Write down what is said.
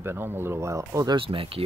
Been home a little while. Oh, there's Mackie.